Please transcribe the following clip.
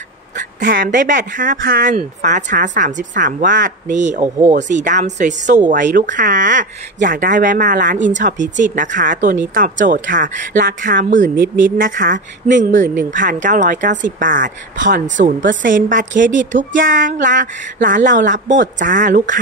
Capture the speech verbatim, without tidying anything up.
แถมได้แบต ห้าพัน fast charge สามสิบสาม วัตต์ นี่ โอ้โห สีดำสวยๆ ลูกค้า อยากได้แวะมาร้านอินช็อปพิจิตรนะคะ ตัวนี้ตอบโจทย์ค่ะ ราคาหมื่นนิดๆนะคะ หนึ่งหมื่นหนึ่งพันเก้าร้อยเก้าสิบ บาท ผ่อน ศูนย์เปอร์เซ็นต์บัตรเครดิตทุกอย่างละร้านเรารับหมดจ้าลูกค้า